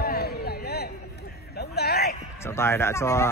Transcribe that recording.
Trọng tài đã cho.